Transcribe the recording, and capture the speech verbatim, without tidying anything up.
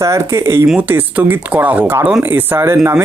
কে এই মুহূর্তে স্থগিত করা হোক, কারণ এসআইআর এর নামে।